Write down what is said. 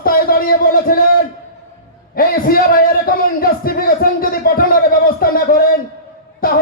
রাস্তায় দাঁড়িয়ে বলেছিলেন, এই সিআরআই এর কমন জাস্টিফিকেশন যদি পাঠানোর ব্যবস্থা না করেন।